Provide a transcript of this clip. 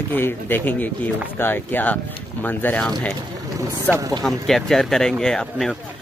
कि देखेंगे कि उसका क्या मंजर आम है, उन सबको हम कैप्चर करेंगे अपने।